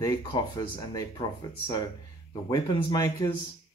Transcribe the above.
Their coffers and their profits. So the weapons makers,